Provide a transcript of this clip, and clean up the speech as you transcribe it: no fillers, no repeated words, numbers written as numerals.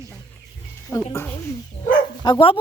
Agwapo.